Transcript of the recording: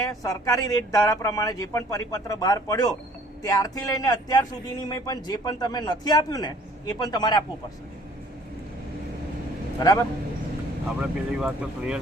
સરકારી રેટ ધારા પ્રમાણે જે પણ પરિપત્ર બહાર પડ્યો ત્યારથી લઈને અત્યાર સુધીની મેં પણ જે પણ તમે નથી આપ્યું ને, એ પણ તમારે આપવું પડશે, બરાબર? આપણે પેલી વાત તો ક્લિયર.